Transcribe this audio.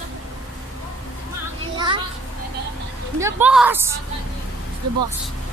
The boss! The boss.